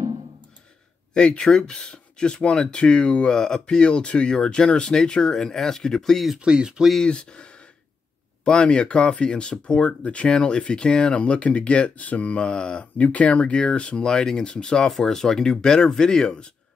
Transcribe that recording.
Hey, troops, just wanted to appeal to your generous nature and ask you to please, please, please buy me a coffee and support the channel if you can. I'm looking to get some new camera gear, some lighting, and some software so I can do better videos.